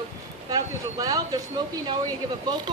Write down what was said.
Battlefields are loud, they're smoky. Now we're going to give a vocal.